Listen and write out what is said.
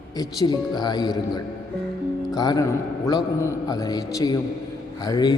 எச்சரிக்கையாயிருங்கள். காரணம், உலகமும் அதன் இச்சையும் அழி.